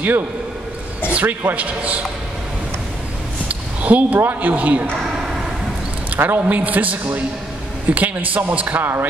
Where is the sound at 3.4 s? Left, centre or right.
Right.